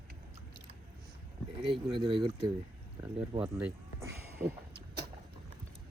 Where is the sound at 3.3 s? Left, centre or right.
Centre.